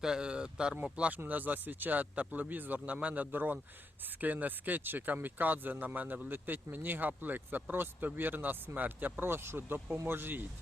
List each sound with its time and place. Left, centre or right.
0.0 s speech: centre; by 10.4 s right